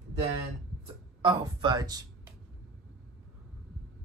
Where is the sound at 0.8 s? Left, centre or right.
Centre.